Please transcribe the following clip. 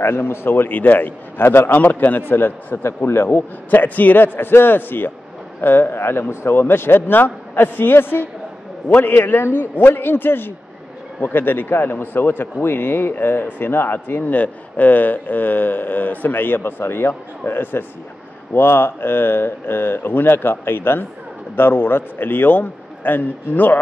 على المستوى الإذاعي. هذا الأمر كانت ستكون له تأثيرات أساسية على مستوى مشهدنا السياسي والإعلامي والإنتاجي، وكذلك على مستوى تكوين صناعة سمعية بصرية أساسية. وهناك أيضا ضرورة اليوم أن.